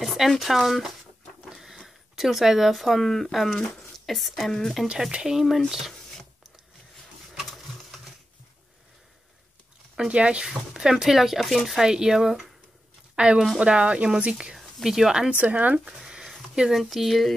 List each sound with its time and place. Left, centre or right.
0.0 s speech: centre
1.4 s printer: centre
1.8 s speech: centre
5.1 s speech: centre
5.4 s speech: centre
7.5 s a sound: centre
9.9 s speech: right; by 11.8 s centre
11.8 s speech: centre
13.1 s speech: right
15.3 s speech: right
16.1 s a sound: centre
16.7 s speech: centre